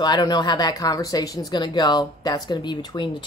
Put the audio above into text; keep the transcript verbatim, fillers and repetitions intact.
So I don't know how that conversation's gonna go. That's gonna be between the